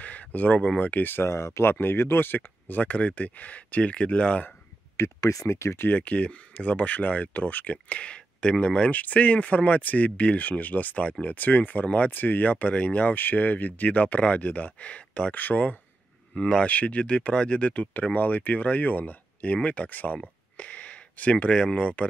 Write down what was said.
Зробимо якийсь платний відосик закритий, тільки для підписників, ті, які забашляють трошки. Тим не менш, цієї інформації більш ніж достатньо. Цю інформацію я перейняв ще від діда-прадіда. Так що наші діди-прадіди тут тримали піврайона. І ми так само. Всім приємного.